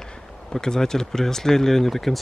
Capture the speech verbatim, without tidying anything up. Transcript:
Показатель приросли ли они до конца.